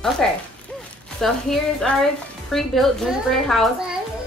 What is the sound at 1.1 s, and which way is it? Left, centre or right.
A woman's voice, centre.